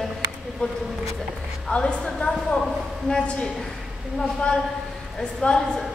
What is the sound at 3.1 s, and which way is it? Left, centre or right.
Speech, left.